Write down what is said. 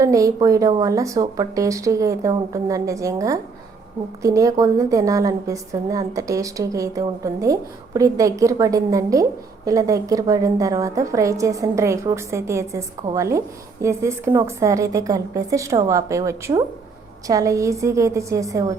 నెయ్యి పోయడం వల్ల సూపర్ టేస్టీగా అయితే ఉంటుందండి. నిజంగా తినే కొలది తినాలనిపిస్తుంది, అంత టేస్టీగా అయితే ఉంటుంది. ఇప్పుడు ఇది దగ్గర పడిందండి. ఇలా దగ్గర పడిన తర్వాత ఫ్రై చేసిన డ్రై ఫ్రూట్స్ అయితే వేసేసుకోవాలి. వేసేసుకుని ఒకసారి అయితే కలిపేసి స్టవ్ ఆపేయవచ్చు. చాలా ఈజీగా అయితే చేసేవచ్చు.